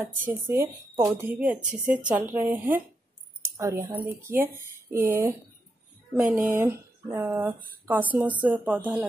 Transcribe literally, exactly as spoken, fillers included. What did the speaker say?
अच्छे से पौधे भी अच्छे से चल रहे हैं। और यहाँ देखिए ये मैंने कॉस्मोस पौधा लगा।